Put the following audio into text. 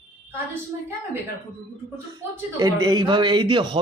কাজের সময় কেন বেকার ফুটুর ফুটুর করছো? করছি তো। এইভাবে এই দিয়ে।